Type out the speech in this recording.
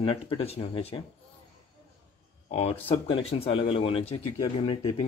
नट पे टच नहीं होने चाहिए और सब कनेक्शंस अलग अलग होने चाहिए, क्योंकि अभी हमने टेपिंग।